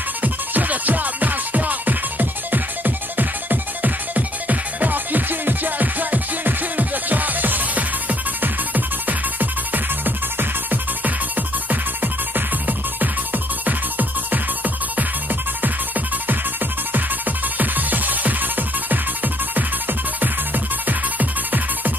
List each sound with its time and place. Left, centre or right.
0.2 s music: right
17.6 s music: right